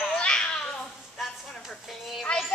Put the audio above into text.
Wow. That's one of her favorites.